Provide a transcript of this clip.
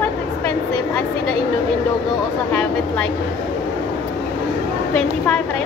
Quite expensive. I see the Indo girl also have it like 25, right?